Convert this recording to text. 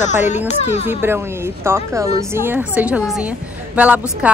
Aparelhinhos que vibram e toca a luzinha, acende a luzinha. Vai lá buscar.